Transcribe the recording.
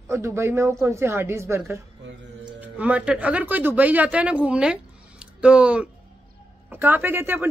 और दुबई में वो कौन से Hardee's burger mutton, अगर कोई दुबई जाता है ना घूमने तो कहाँ पे गए थे अपन?